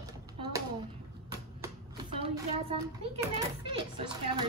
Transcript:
Oh, so you guys, I'm thinking that's it. So she got her